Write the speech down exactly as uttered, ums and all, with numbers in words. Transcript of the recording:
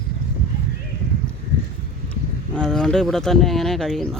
അതുകൊണ്ട് ഇവിടെ തന്നെ ഇങ്ങനെ കഴിയുന്നു.